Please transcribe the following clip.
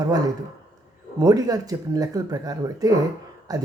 పర్వాలేదు. మోడీ గారు చెప్పిన లెక్కల ప్రకారం అయితే అది.